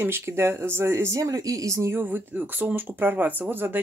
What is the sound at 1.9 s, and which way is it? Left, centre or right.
Speech, right.